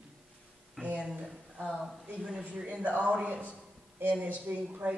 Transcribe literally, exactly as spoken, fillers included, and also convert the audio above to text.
And, uh, even if you're in the audience and it's being prayed.